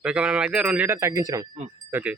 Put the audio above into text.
Okay, మనం అయితే 2 litre తగ్గించినాం. Okay.